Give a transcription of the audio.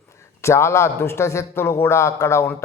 చాలా దుష్టశక్తులు కూడా అక్కడ ఉంటాయి.